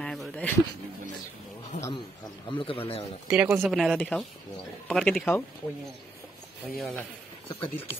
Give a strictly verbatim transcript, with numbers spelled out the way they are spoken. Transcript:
बोलता है। हम हम हम लोग का बनाया वाला। तेरा कौन सा बनाया था दिखाओ, पकड़ के दिखाओ। ये वाला सबका दिल।